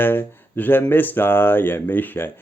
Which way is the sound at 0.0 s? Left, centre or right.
Left.